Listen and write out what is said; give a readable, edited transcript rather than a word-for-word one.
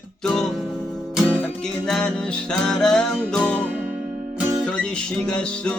또 함께 나눈 사랑도 터진 시간 속.